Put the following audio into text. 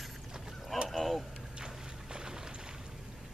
Uh-oh.